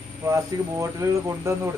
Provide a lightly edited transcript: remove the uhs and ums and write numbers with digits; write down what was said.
Plastic ബോട്ടിലുകൾ കൊണ്ടുവന്ന്.